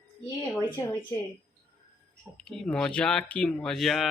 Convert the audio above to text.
ইয়ে হয়েছে হয়েছে। কি মজা, কি মজা।